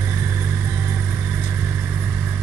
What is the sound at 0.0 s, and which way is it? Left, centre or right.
Vehicle, right.